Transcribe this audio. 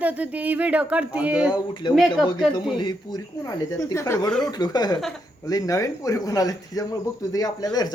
होती, व्हिडिओ काढते, अगं, उठल्या उठल्या बघितलं, मेकअप करते. म्हणलं ही पुरी कोण आले त्यात, ती खडबडून उठलो, म्हणलं, ही नवीन पुरी कोण आले, त्याच्यामुळे बघतो तरी आपल्या घरच्या.